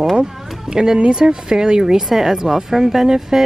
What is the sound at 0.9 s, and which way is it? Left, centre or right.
Speech, right.